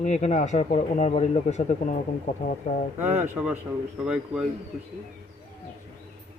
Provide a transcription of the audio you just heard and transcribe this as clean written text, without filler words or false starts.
উনি এখানে আসার পর ওনার বাড়ির লোকের সাথে কোনো রকম কথাবার্তা? হ্যাঁ, সবার সঙ্গে সবাই খুবই খুশি। আচ্ছা।